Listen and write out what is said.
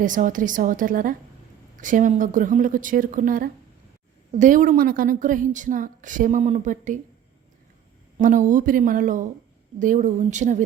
సహోదరి సహోదరులరా, క్షేమంగా గృహములకు చేరుకున్నారా? దేవుడు మనకు అనుగ్రహించిన క్షేమమును బట్టి, మన ఊపిరి మనలో దేవుడు ఉంచిన.